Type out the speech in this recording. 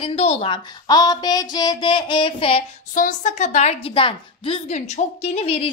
Olan A, B, C, D, E, F sonsuza kadar giden düzgün çokgeni verilmiş.